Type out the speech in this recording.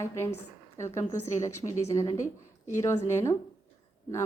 Hi friends, welcome to Srilakshmi designer అండి. ఈరోజు నేను నా